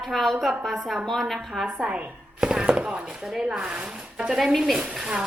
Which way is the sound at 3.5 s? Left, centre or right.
Right.